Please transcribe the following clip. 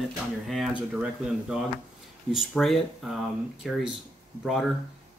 On your hands or directly on the dog. You spray it, carries broader.